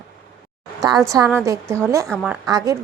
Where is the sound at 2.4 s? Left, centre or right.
Centre.